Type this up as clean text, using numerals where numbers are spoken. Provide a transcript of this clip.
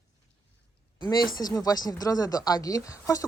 My jesteśmy właśnie w drodze do Agi. Chodź tu.